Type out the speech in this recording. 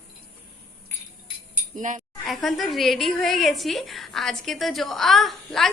না, এখন তো রেডি হয়ে গেছি। আজকে তো।